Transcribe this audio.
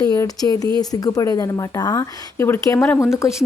ఏడ్చేది, సిగ్గుపడేది అనమాట. ఇప్పుడు కెమెరా ముందుకు వచ్చిన.